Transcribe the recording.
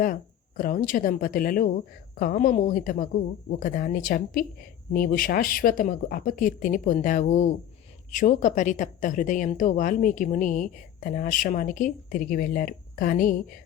క్రౌంచ దంపతులలో కామమోహితమగు ఒకదాన్ని చంపి నీవు శాశ్వతమగు అపకీర్తిని పొందావు. శోక పరితప్త హృదయంతో వాల్మీకి ముని తన ఆశ్రమానికి తిరిగి వెళ్ళారు. కానీ